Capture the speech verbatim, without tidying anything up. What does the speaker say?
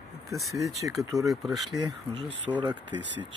Это свечи, которые прошли уже сорок тысяч.